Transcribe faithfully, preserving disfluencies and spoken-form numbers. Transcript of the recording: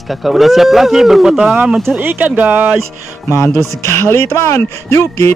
Kakak udah siap lagi berpetualangan mencari ikan guys. Mantul sekali teman. Yuk.